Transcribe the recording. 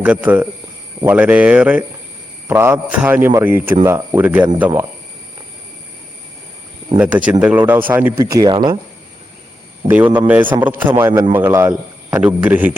രംഗത്ത് വളരെയേറെ പ്രാധാന്യമർഹിക്കുന്ന ഒരു ഗ്രന്ഥമാണ്. ഇന്നത്തെ ചിന്തകളോട് അവസാനിപ്പിക്കുകയാണ്. ദൈവം നമ്മെ സമൃദ്ധമായ നന്മകളാൽ അനുഗ്രഹിക്കും.